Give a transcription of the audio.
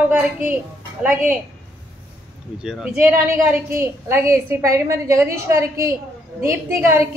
గారికి, అలాగే విజయరాణి గారికి, అలాగే శ్రీ పైడిమర్రి జగదీష్ గారికి, దీప్తి గారికి.